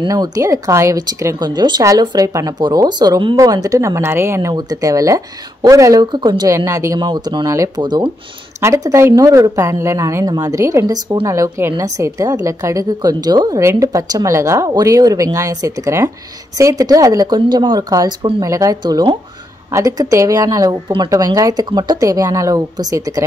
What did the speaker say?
எண்ணெய் ஊற்றி அதை காய வச்சுக்கிறேன். கொஞ்சம் ஷாலோ ஃப்ரை பண்ண போகிறோம். ஸோ ரொம்ப வந்துட்டு நம்ம நிறைய எண்ணெய் ஊற்ற தேவையில்ல, ஓரளவுக்கு கொஞ்சம் எண்ணெய் அதிகமாக ஊற்றணுன்னாலே போதும். அடுத்ததாக இன்னொரு ஒரு பேனில் நான் இந்த மாதிரி 2 ஸ்பூன் அளவுக்கு எண்ணெய் சேர்த்து அதில் கடுகு கொஞ்சம், 2 பச்சை மிளகா, ஒரே ஒரு வெங்காயம் சேர்த்துக்கிறேன். சேர்த்துட்டு அதில் கொஞ்சமாக ஒரு 1/4 ஸ்பூன் மிளகாய் தூளும், அதுக்கு தேவையான அளவு உப்பு மட்டும், வெங்காயத்துக்கு மட்டும் தேவையான அளவு உப்பு சேர்த்துக்கிறேன்.